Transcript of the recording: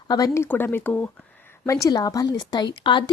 అవన్నీ కూడా మీకు మంచి లాభాలను ఇస్తాయి. ఆర్థిక